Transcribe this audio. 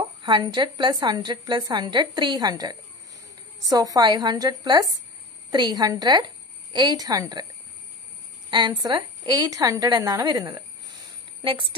100 plus 100 plus 100, 300. So 500 plus 300, 800. Answer 800 എന്നാണ് വരുന്നത്. Next.